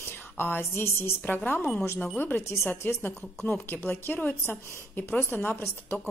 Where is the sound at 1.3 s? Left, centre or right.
Left.